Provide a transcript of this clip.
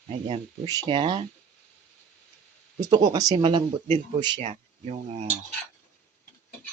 Ayan po siya. Gusto ko kasi malambot din po siya. Yung